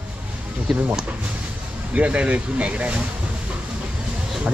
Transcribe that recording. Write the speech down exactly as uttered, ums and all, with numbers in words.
ยังกินไม่หมด เลือกได้เลยชิ้นไหนก็ได้นะ